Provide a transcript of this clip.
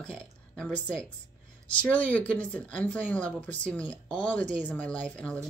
Okay, number 6. Surely your goodness and unfailing love will pursue me all the days of my life, and I'll live in